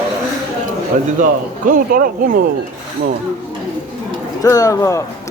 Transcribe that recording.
어디다, 그거 또라, 그 뭐, 저, 뭐.